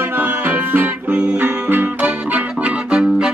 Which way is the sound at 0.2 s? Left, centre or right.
Right.